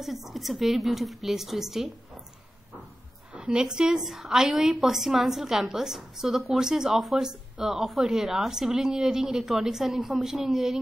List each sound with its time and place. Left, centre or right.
0.0 s a woman's voice: centre
3.3 s a woman's voice: centre